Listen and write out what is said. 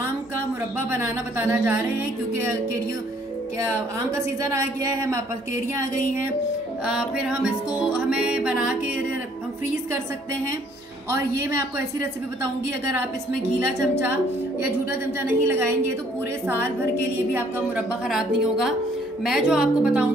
आम का मुरब्बा बनाना बताना जा रहे हैं, क्योंकि आम का सीज़न आ गया है, हमारे पास केरियाँ आ गई हैं। फिर हम इसको हमें बना के हम फ्रीज़ कर सकते हैं। और ये मैं आपको ऐसी रेसिपी बताऊंगी, अगर आप इसमें गीला चमचा या झूठा चमचा नहीं लगाएंगे तो पूरे साल भर के लिए भी आपका मुरब्बा ख़राब नहीं होगा। मैं जो आपको बताऊंगी।